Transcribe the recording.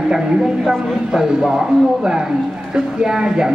Trần Nhân Tông từ bỏ ngôi vàng, xuất gia dặm.